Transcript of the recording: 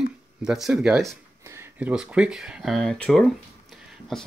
That's it, guys. It was quick tour. As